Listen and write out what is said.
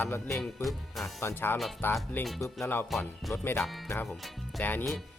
ร์ทรถเร่งปุ๊บตอนเช้าเราสตาร์ทเร่งปุ๊บแล้วเราผ่อนรถไม่ดับนะครับผมแต่อันนี้